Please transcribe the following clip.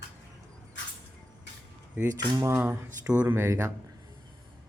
இது சும்மா ஸ்டோர் மாரி தான்.